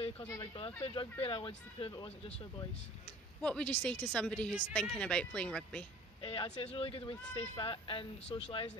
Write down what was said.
Because my big brother played rugby and I wanted to prove it wasn't just for boys. What would you say to somebody who's thinking about playing rugby? I'd say it's a really good way to stay fit and socialise.